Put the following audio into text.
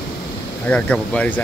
I got a couple buddies.